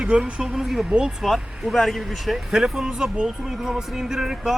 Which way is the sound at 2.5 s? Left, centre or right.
Centre.